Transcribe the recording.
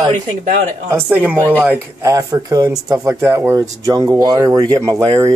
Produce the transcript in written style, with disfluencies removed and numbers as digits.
Anything about it. I was thinking more like Africa and stuff like that, where it's jungle water, where you get malaria.